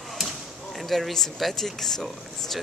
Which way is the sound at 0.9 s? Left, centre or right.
Centre.